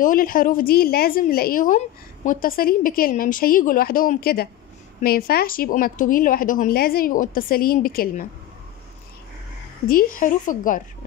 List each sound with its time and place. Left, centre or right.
0.0 s a woman's voice: left
9.8 s a woman's voice: left